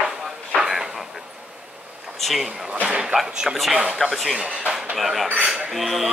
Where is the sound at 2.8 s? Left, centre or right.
Right.